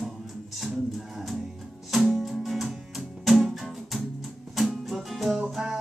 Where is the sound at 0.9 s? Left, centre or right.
Centre.